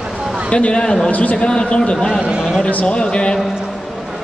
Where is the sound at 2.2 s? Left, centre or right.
Right.